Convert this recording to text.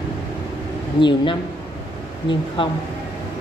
Nhiều năm, nhưng không.